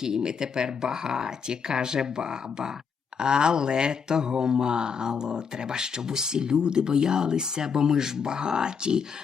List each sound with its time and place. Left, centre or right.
0.0 s speech: right